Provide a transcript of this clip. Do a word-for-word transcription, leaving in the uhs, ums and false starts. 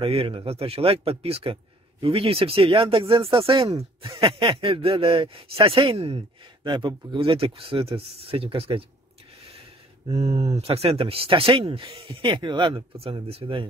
Проверено. Вас, товарищи, лайк, подписка. И увидимся все в Яндекс.Дзен Стасен. Да-да. Сасен. Да, давайте с, это, с этим, как сказать, с акцентом. Стасен. Ладно, пацаны, до свидания.